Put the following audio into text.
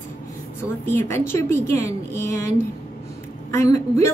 So let the adventure begin, and I'm really